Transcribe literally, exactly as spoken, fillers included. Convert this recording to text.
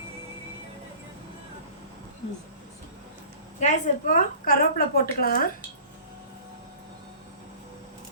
Guys, இப்போ கருவேப்பிலை போட்டுக்கலாம்.